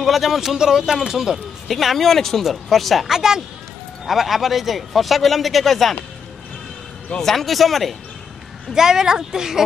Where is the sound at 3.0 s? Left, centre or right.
Centre.